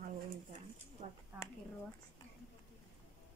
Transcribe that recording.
Haluan tän, vaikka tää onkin ruotsi.